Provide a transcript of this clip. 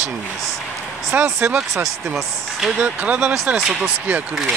シンです。スタンス狭くさせてます。それで体の下に外スキーが来るよ。